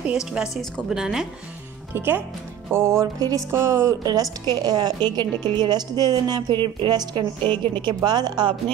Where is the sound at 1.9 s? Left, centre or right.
Right.